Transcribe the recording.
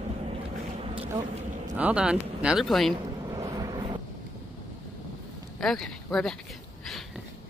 Oh, hold on. Another plane. Okay, we're back.